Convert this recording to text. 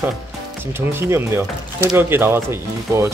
지금 정신이 없네요. 새벽에 나와서 이거.